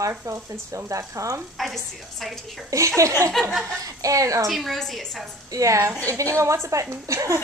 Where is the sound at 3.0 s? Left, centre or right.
Right.